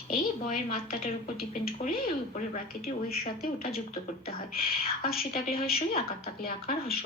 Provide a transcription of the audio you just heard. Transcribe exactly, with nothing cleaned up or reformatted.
এই বয়ের মাত্রাটার উপর ডিপেন্ড করে ওই উপরের ব্র্যাকেটে ওই সাথে ওটা যুক্ত করতে হয়। হর্ষই থাকলে হর্ষই, আকার থাকলে আকার, হর্ষ।